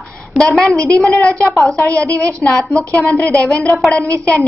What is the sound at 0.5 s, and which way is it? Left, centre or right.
Speech, centre.